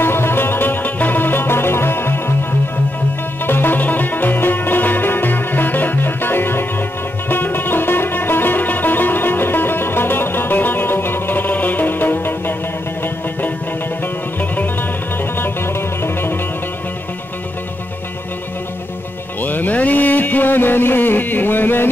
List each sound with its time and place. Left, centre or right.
0.0 s music: left
3.4 s music: left
14.5 s music: left
15.3 s music: left
19.4 s music: left